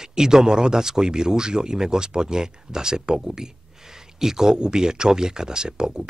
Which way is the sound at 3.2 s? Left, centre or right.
Centre.